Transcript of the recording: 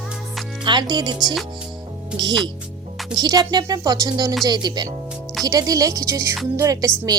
আর দিয়ে দিচ্ছি ঘি। ঘিটা আপনি আপনার পছন্দ অনুযায়ী দিবেন। ঘিটা দিলে খিচুড়ি সুন্দর একটা স্মেল।